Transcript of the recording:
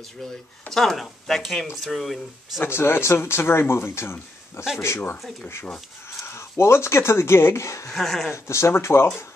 Was really, so I don't know. That came through in some It's a very moving tune. That's for sure. Thank you. For sure. Well, let's get to the gig, December 12th.